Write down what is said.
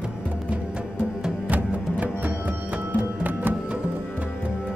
(no speech)